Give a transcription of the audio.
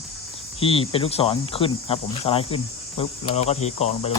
ที่เป็นลูกศรขึ้นครับผมสไลด์ขึ้นปุ๊บแล้วเราก็เทกรองลงไปตรง